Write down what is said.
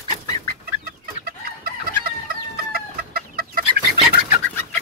(no speech)